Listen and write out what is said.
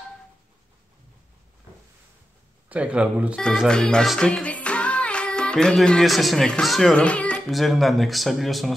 Tekrar Bluetooth özelliğini açtık. Beni duyun diye sesini kısıyorum. Üzerinden de kısabiliyorsunuz.